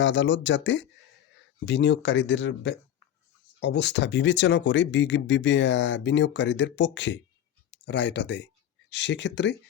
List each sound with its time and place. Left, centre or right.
0.0 s speech: left